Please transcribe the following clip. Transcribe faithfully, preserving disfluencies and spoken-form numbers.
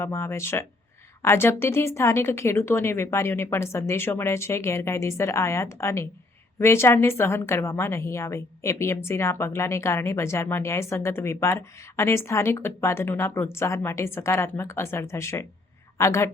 આવે છે. આ જપ્તીથી સ્થાનિક ખેડૂતો અને વેપારીઓને પણ સંદેશો મળે છે, ગેરકાયદેસર આયાત અને વેચાણને સહન કરવામાં નહીં આવે. એપીએમસીના આ પગલાંને કારણે બજારમાં ન્યાયસંગત વેપાર અને સ્થાનિક ઉત્પાદનોના પ્રોત્સાહન માટે સકારાત્મક અસર થશે. આ ઘટના.